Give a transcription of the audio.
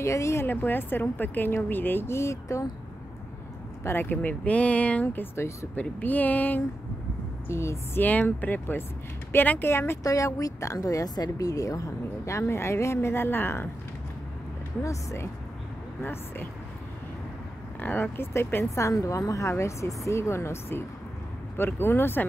Yo dije, les voy a hacer un pequeño videíto para que me vean que estoy súper bien. Y siempre, pues, vieran que ya me estoy agüitando de hacer videos, amigos. Hay veces me da la... No sé, no sé. Aquí estoy pensando, vamos a ver si sigo o no sigo. Porque uno se